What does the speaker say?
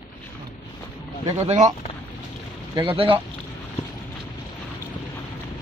Biar kau tengok. Biar kau tengok.